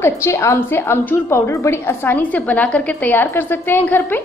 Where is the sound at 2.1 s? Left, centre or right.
Left.